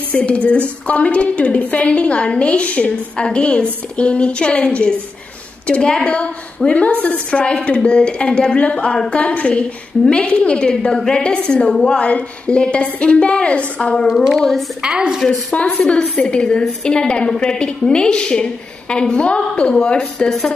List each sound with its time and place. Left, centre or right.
0.1 s a woman's voice: left
14.4 s a woman's voice: centre
14.8 s a woman's voice: centre
15.2 s a woman's voice: centre
20.2 s a woman's voice: centre